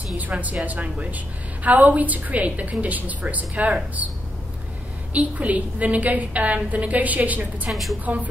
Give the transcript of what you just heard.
To use Rancière's language, how are we to create the conditions for its occurrence? Equally, the negotiation of potential conflict.